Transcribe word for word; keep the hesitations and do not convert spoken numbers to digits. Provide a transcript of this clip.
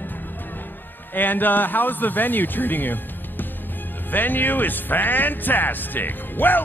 And uh, how's the venue treating you? The venue is fantastic. Well.